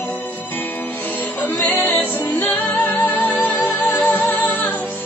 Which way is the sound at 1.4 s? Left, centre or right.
Left.